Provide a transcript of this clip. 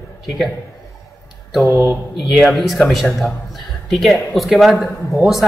ठीक है, तो ये अभी इसका मिशन था। ठीक है, उसके बाद बहुत सारे।